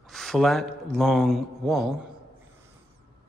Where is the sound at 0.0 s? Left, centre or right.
Centre.